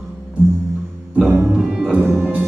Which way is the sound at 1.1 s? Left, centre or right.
Right.